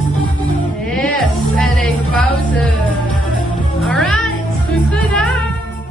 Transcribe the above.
Yes, en even pauze. Alright, goed gedaan.